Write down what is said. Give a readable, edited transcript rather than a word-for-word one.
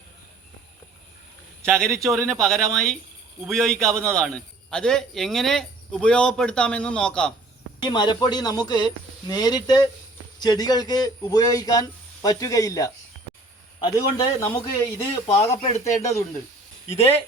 ചകിരിച്ചോറിന് പകരമായി ഉപയോഗിക്കാവുന്നതാണ്. അത് എങ്ങനെ ഉപയോഗപ്പെടുത്താമെന്ന് നോക്കാം. ഈ മരപ്പൊടി നമുക്ക് നേരിട്ട് ചെടികൾക്ക് ഉപയോഗിക്കാൻ പറ്റുകയില്ല. അതുകൊണ്ട് നമുക്ക് ഇത് പാകപ്പെടുത്തേണ്ടതുണ്ട്. ഇത്.